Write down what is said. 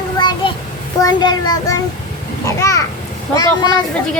বাগান। ও কখন আসবে জিজ্ঞেস।